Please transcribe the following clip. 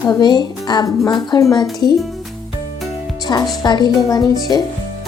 હવે આ માખણમાંથી છાશ કાઢી લેવાની છે.